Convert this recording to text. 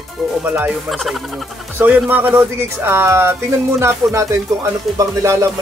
O malayo man sa inyo. So yun mga Kalodi Cakes, tingnan muna po natin kung ano po bang nilalaman.